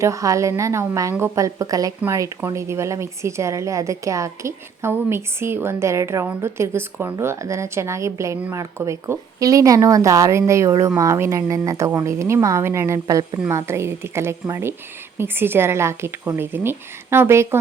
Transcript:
ಹಾಲನ್ನು ನಾವು mango pulp collect ಮಾಡಿ ಇಟ್ಕೊಂಡಿದ್ದೀವಲ್ಲ ಮಿಕ್ಸಿ ಜಾರಲ್ಲಿ, ಅದಕ್ಕೆ ಹಾಕಿ ನಾವು ಮಿಕ್ಸಿ ಒಂದೆರಡು ರೌಂಡು ತಿರುಗಿಸ್ಕೊಂಡು ಅದನ್ನು ಚೆನ್ನಾಗಿ ಬ್ಲೆಂಡ್ ಮಾಡ್ಕೋಬೇಕು. ಇಲ್ಲಿ ನಾನು ಒಂದು 6ರಿಂದ 7 ಮಾವಿನ ಹಣ್ಣನ್ನು ತೊಗೊಂಡಿದ್ದೀನಿ. ಮಾವಿನ ಹಣ್ಣಿನ ಪಲ್ಪನ್ನು ಮಾತ್ರ ಈ ರೀತಿ ಕಲೆಕ್ಟ್ ಮಾಡಿ ಮಿಕ್ಸಿ ಜಾರಲ್ಲಿ ಹಾಕಿಟ್ಕೊಂಡಿದ್ದೀನಿ. ನಾವು ಬೇಕು.